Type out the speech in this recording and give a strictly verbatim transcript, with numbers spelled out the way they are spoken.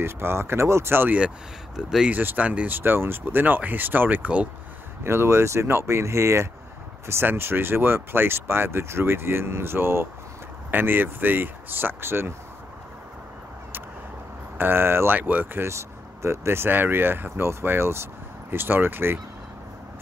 Park. And I will tell you that these are standing stones, but they're not historical. In other words, they've not been here for centuries. They weren't placed by the Druidians or any of the Saxon uh, light workers that this area of North Wales historically